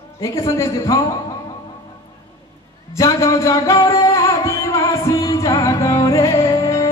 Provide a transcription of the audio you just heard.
एक ही संदेश देता हूँ, जागो जागो रे आदिवासी जागो रे।